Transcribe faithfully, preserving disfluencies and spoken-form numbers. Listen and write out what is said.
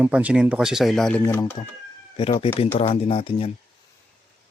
Yung pansinin to kasi sa ilalim niya lang to. Pero pipinturahan din natin yan.